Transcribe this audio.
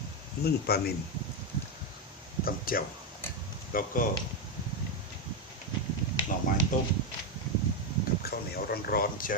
นึ่งปลานิล ตำแจ่ว แล้วก็ หน่อไม้ต้ม กับข้าวเหนียวร้อนๆจ้า